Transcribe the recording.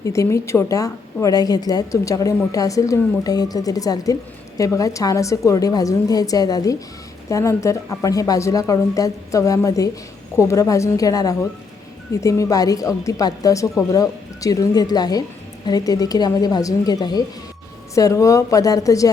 इथे मी छोट्या वड्या घेतल्या आहेत, तुमच्याकडे मोठ्या असेल तुम्ही मोठ्या घेतल्या तरी चालतील. हे बघा, छान असे कोरडे भाजून घ्यायचे आहेत आधी. त्यानंतर आपण हे बाजूला काढून त्या तव्यामध्ये खोबरं भाजून घेणार आहोत. इथे मी बारीक अगदी पातळ असं खोबरं चिरून घेतलं आहे आणि ते देखील यामध्ये भाजून घेत आहे. सर्व पदार्थ जे